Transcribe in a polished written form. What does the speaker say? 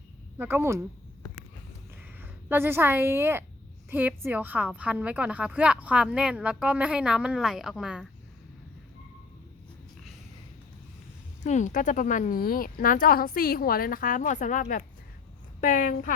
แล้วก็หมุน เราจะใช้ เทปสีขาวพันไว้ก่อนนะคะ เพื่อความแน่นแล้วก็ไม่ให้น้ำมันไหลออกมา นี่ก็จะประมาณนี้ น้ำจะออกทั้ง4หัวเลยนะคะ เหมาะสำหรับแบบ แปรงผัก